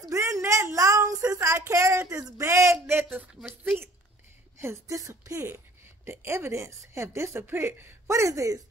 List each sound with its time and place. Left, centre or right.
0.0 s a sound: right
1.6 s a woman's voice: right
3.3 s a woman's voice: centre
4.6 s a woman's voice: right